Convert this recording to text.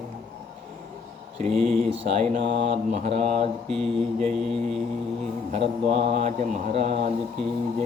Shri Sainath Maharaj key Jai. Bharadwaj Maharaj key.